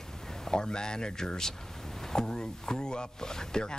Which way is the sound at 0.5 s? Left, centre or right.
Left.